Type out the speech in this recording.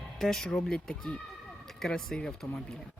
Теж роблять такі красиві автомобілі.